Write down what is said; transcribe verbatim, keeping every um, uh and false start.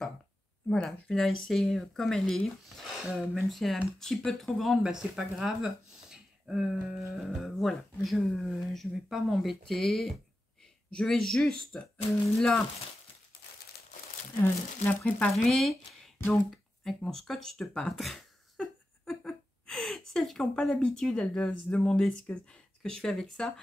Voilà, je vais la essayer comme elle est. Euh, même si elle est un petit peu trop grande, bah, c'est pas grave. Euh, voilà, je ne vais pas m'embêter. Je vais juste euh, la, euh, la préparer. Donc, avec mon scotch de peintre. Celles qui n'ont pas l'habitude, elles doivent se demander ce que, ce que je fais avec ça.